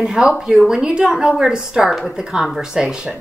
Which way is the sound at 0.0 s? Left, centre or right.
Centre.